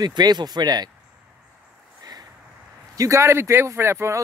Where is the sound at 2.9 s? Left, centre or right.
Right.